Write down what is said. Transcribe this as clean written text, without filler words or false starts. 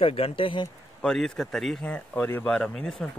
का घंटे हैं और ये इसका तारीख है और ये 12 महीने इसमें।